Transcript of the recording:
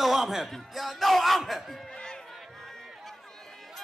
Know I'm happy. Y'all know I'm happy.